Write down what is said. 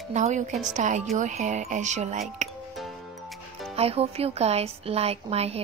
Now you can style your hair as you like. I hope you guys like my hair.